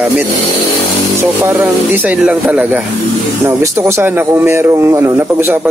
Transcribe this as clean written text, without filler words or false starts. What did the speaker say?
Gamit. So parang design lang talaga. No, gusto ko sana kung merong ano, napag-usapan.